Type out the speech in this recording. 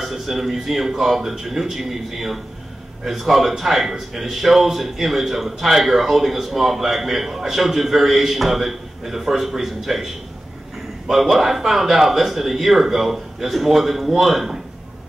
It's in a museum called the Cernucci Museum, and it's called a tigress, and it shows an image of a tiger holding a small black man. I showed you a variation of it in the first presentation. But what I found out less than a year ago, there's more than one.